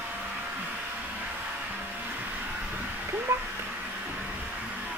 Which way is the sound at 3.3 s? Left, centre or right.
Right.